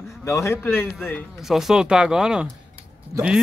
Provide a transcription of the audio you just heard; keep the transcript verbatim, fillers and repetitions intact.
Dá um replay isso aí. Só soltar agora, ó.